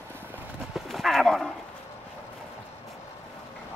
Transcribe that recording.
Vámonos.